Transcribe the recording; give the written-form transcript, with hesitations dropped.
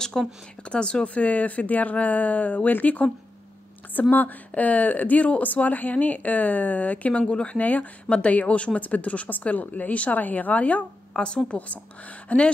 اقتصدوا في ديار والديكم. تسمى ديروا صوالح يعني كيما نقولوا حنايا ما تضيعوش وما تبدروش، parce que العيشة راهي غالية 100%. هنا.